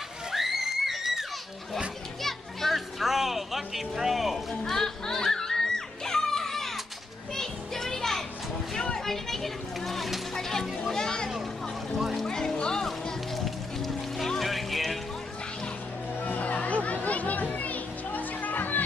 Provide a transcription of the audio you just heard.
First throw, lucky throw. Yeah! Peace, do it again. Do it. Try to make it. Try to get more. Do it again.